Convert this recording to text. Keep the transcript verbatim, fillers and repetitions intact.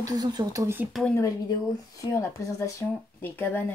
Tous, on se retrouve ici pour une nouvelle vidéo sur la présentation des cabanes.